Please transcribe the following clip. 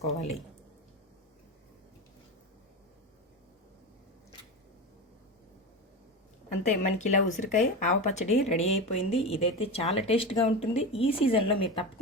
కోవాలి. అంతే, మనకి ఇలా ఉసిరికాయ ఆవ పచ్చడి రెడీ అయిపోయింది. ఇదైతే చాలా టేస్ట్గా ఉంటుంది. ఈ సీజన్లో మీరు తప్పకుండా.